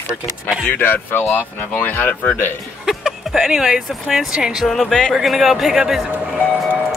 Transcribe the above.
Freaking my doodad fell off and I've only had it for a day. But anyways, the plans changed a little bit. We're gonna go pick up his...